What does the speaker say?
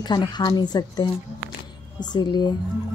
खाना खा नहीं सकते हैं, इसीलिए।